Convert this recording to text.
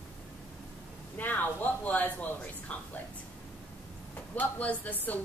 Now, what was Walrase conflict? What was the solution?